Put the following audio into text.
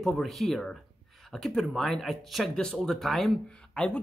Over here. Keep in mind, I check this all the time. I would